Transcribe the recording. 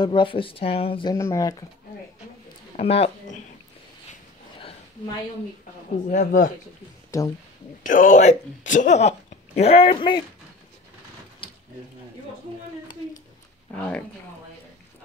Roughest towns in America. I'm out. Whoever don't do it. You heard me? All right.